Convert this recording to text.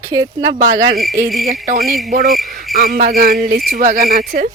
ক্ষেত না বাগান, এইদিকে একটা অনেক বড় আম বাগান, লিচু বাগান আছে।